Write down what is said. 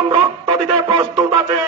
রক্ত দিতে প্রস্তুত আছে।